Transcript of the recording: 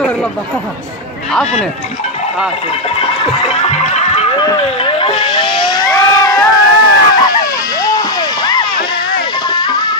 Of பண்ணு. ஆ சரி.